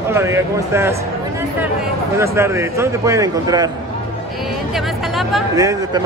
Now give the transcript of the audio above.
Hola amiga, ¿cómo estás? Buenas tardes. Buenas tardes. ¿Dónde te pueden encontrar? En Temascalapa.